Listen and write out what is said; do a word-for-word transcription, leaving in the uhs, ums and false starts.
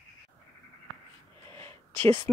Чеснок.